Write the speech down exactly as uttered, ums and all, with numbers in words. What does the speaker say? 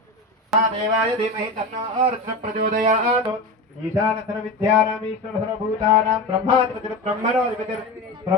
దేవాయ ధీమహి తన్నో రుద్ర ప్రచోదయాత్. ఈశాన సర్వ విద్యానాం ఈశ్వర సర్వభూతానాం బ్రహ్మాధిపతిర్ బ్రహ్మణోధిపతిర్.